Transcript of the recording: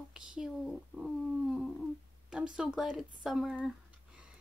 Cute. I'm so glad it's summer.